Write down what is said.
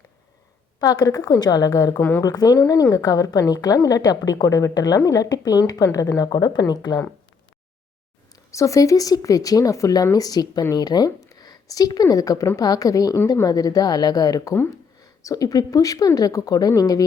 பார்க்குறதுக்கு கொஞ்சம் அழகாக இருக்கும். உங்களுக்கு வேணும்னா நீங்கள் கவர் பண்ணிக்கலாம், இல்லாட்டி அப்படி கூட விட்டுடலாம், இல்லாட்டி பெயிண்ட் பண்ணுறதுனா கூட பண்ணிக்கலாம். ஸோ ஃபெவிஸ்டிக் வச்சு நான் ஃபுல்லாமே ஸ்டிக் பண்ணிடுறேன். ஸ்டிக் பண்ணதுக்கப்புறம் பார்க்கவே இந்த மாதிரி தான் அழகாக இருக்கும். ஸோ இப்படி புஷ் பண்ணுறதுக்கு கூட நீங்கள்.